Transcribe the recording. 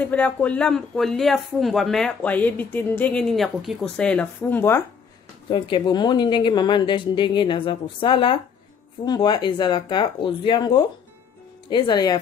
Asepela kolia fumbwa, mais ayebi te ndenge nini akoki kosalela fumbwa. Donc bomoni ndenge mama Nadège ndenge naza kosala fumbwa. Ezalaka ozwi yango, ezala ya.